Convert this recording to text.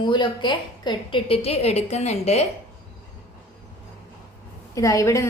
നൂലൊക്കെ കെട്ടിട്ടിട്ട് എടുക്കുന്നുണ്ട്. ഇതാ ഇവിടെ.